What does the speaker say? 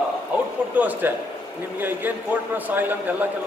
Output ಅಷ್ಟೇ. ನಿಮಗೆ ಈಗೇನು cold press oil ಅಂತ ಎಲ್ಲ ಕೆಲವು.